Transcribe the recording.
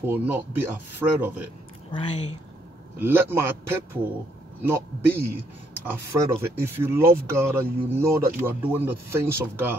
Not be afraid of it. Right. Let my people not be afraid of it. If you love God and you know that you are doing the things of God.